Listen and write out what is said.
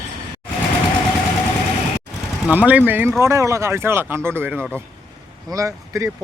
നമ്മൾ ഈ മെയിൻ റോഡേ ഉള്ള കാഴ്ചകളാണ് കണ്ടുകൊണ്ട് വരുന്നത് കേട്ടോ. നമ്മൾ ഒത്തിരി.